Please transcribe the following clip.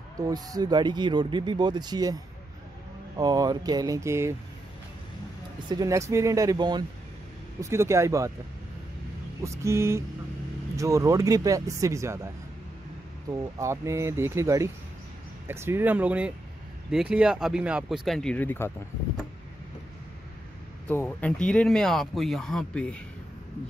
तो इस गाड़ी की रोड ग्रिप भी बहुत अच्छी है और कह लें कि इससे जो नेक्स्ट वेरिएंट है रिबॉर्न, उसकी तो क्या ही बात है, उसकी जो रोड ग्रिप है इससे भी ज़्यादा है। तो आपने देख ली गाड़ी, एक्सटीरियर हम लोगों ने देख लिया। अभी मैं आपको इसका इंटीरियर दिखाता हूँ। तो इंटीरियर में आपको यहाँ पे।